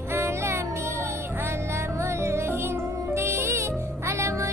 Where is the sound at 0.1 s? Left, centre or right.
Right.